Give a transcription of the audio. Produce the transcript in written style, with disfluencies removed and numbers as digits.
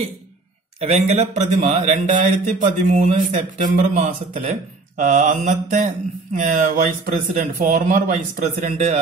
വെങ്കല പ്രതിമ 2013 സെപ്റ്റംബർ മാസത്തില് അന്നത്തെ former vice president.